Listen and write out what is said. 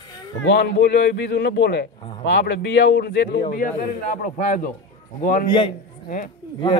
ભગવાન બોલ્યો એ બીજું ન બોલે, પણ આપણે બિયાવું જેટલું બિયા કરીને આપણો ફાયદો ભગવાન. હે.